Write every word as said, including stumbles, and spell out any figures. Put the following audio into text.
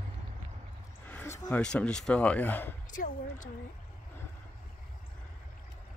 This one? Oh, something just fell out, yeah. It's got words on it.